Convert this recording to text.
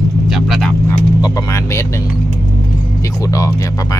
จับระดับครับก็ประมาณเมตรหนึ่ง ที่ขุดออกเนี่ยประมาณ